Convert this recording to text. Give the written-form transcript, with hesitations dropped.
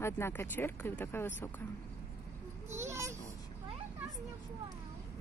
Одна качелька и вот такая высокая.